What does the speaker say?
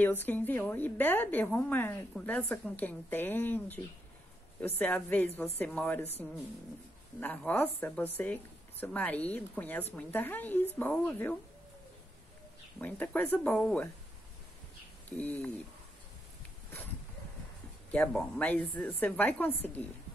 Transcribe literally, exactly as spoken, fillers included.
Deus que enviou. E bebe, arruma, conversa com quem entende. Eu sei, às vezes você mora assim na roça, você, seu marido, conhece muita raiz boa, viu? Muita coisa boa. Que, que é bom, mas você vai conseguir.